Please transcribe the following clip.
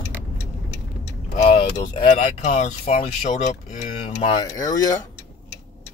Those ad icons finally showed up in my area.